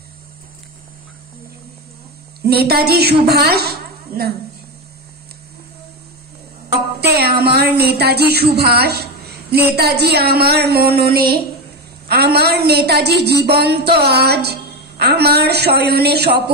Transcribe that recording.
নেতাজি সুভাষ না রক্তে আমার নেতাজি সুভাষ, নেতাজি আমার মননে, আমার নেতাজি জীবন্ত আজ, আমার শয়নে স্বপনে।